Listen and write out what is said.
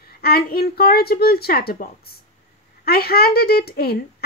An incorrigible chatterbox. I handed it in.